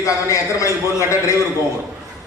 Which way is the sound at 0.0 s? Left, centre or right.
Left.